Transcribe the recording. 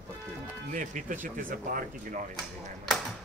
Ne, pitaćete za parking novinari, nemoj.